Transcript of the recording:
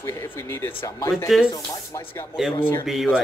If we needed some. Mike, With thank you so much. Mike's got more it will be.